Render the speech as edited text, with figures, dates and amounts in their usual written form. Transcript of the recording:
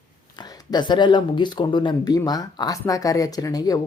ದಸರಾ ಎಲ್ಲ ಮುಗಿಸ್ಕೊಂಡು ನಮ್ಮ ಭೀಮಾ ಹಾಸನ ಕಾರ್ಯಾಚರಣೆಗೆ.